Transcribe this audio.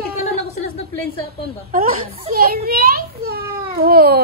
Kailan ako sila sa plane sa kon ba? Oh.